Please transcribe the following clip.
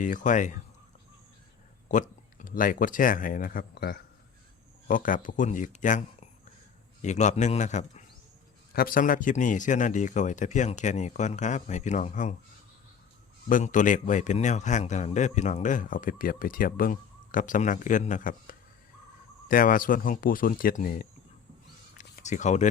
ที่ค่อย กดไลค์กดแชร์ให้นะครับก็ ขอกราบพระคุณอีกอย่าง อีกรอบหนึงนะครับ ครับสำหรับคลิปนี้เสี้ยนาดีก็ไว้แต่เพียงแค่นี้ก่อนครับให้พี่น้องเฮา เบิ่งตัวเลขไว้เป็นแนวทางเท่านั้นเด้อพี่น้องเด้อเอาไปเปรียบไปเทียบเบิ่งกับสำนักอื่นนะครับ แต่ว่าส่วนของปู07นี่ สิเขาเดิน